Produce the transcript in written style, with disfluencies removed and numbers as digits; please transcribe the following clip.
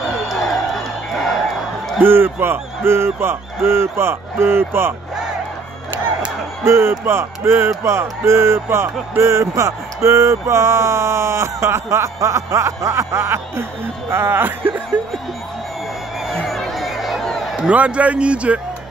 Bepa, bepa, bepa, bepa. Bepa, bepa, bepa, bepa, bepa. No antaingiche.